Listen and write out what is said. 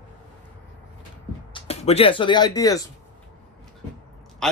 But yeah, so the idea is I